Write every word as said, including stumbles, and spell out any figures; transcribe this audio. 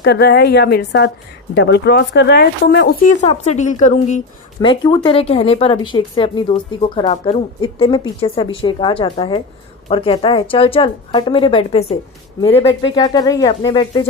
कर रहा है या मेरे साथ डबल क्रॉस कर रहा है, तो मैं उसी हिसाब से डील करूंगी। मैं क्यों तेरे कहने पर अभिषेक से अपनी दोस्ती को खराब करूं। इतने में पीछे से अभिषेक आ जाता है और कहता है, चल चल हट मेरे बेड पे से, मेरे बेड पे क्या कर रही है, अपने बेड पे।